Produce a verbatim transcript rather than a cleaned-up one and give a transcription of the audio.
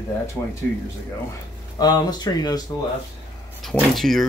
That twenty-two years ago. Um, let's turn your nose to the left. twenty-two years.